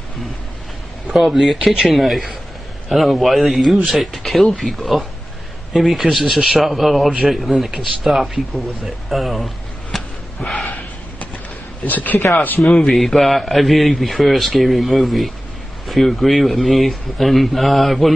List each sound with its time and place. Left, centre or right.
1.1 s a man's voice: centre
9.9 s a sound: centre
11.8 s a man's voice: left
12.8 s a man's voice: centre